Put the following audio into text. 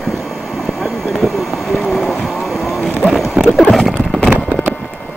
I haven't been able to see any little pod along.